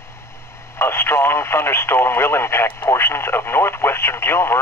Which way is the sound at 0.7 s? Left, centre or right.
Left.